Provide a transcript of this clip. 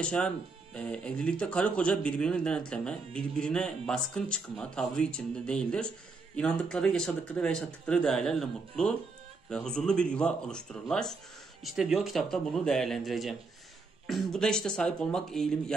Yaşayan evlilikte karı koca birbirini denetleme, birbirine baskın çıkma tavrı içinde değildir. İnandıkları, yaşadıkları ve yaşattıkları değerlerle mutlu ve huzurlu bir yuva oluştururlar. İşte diyor kitapta bunu değerlendireceğim. Bu da işte sahip olmak eğilimi.